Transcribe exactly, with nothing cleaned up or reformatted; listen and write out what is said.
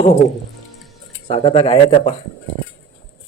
ಸಖತ್ತಾಗಿ ಆಯತ್ತಪ್ಪ.